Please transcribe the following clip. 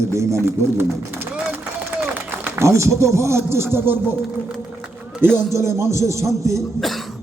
বেইমানি করব না। আমি শতভাগ চেষ্টা করব এই অঞ্চলের মানুষের শান্তি।